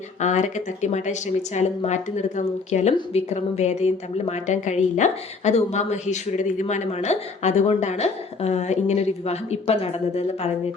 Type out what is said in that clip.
ആരൊക്കെ തട്ടിമാറ്റാൻ ശ്രമിച്ചാലും മാറ്റി നിർത്താൻ നോക്കിയാലും വിക്രമും വേദയും തമ്മിൽ മാറ്റാൻ കഴിയില്ല. അത് ഉമാമഹേശ്വരിയുടെ തീരുമാനമാണ്. അതുകൊണ്ടാണ് ഇങ്ങനൊരു വിവാഹം ഇപ്പം നടന്നത് എന്ന് പറഞ്ഞിട്ട്.